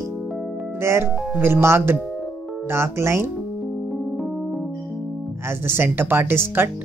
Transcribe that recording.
There we'll mark the dark line as the center part is cut.